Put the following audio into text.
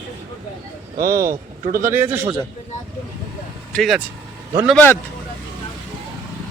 ও, টোটো দাঁড়িয়ে আছে সোজা। ঠিক আছে, ধন্যবাদ।